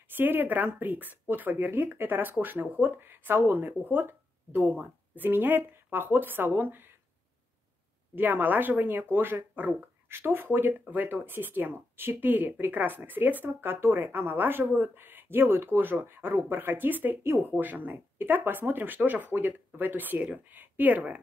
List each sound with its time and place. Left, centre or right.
0.1 s speech: right
8.2 s speech: right
9.8 s speech: right